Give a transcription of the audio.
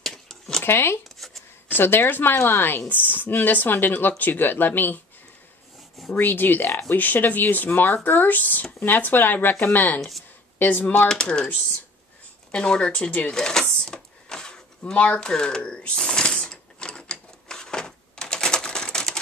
Okay, so there's my lines. And this one didn't look too good. Let me redo that. We should have used markers, and that's what I recommend, is markers in order to do this. Markers.